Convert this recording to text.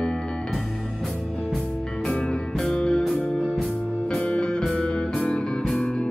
(no speech)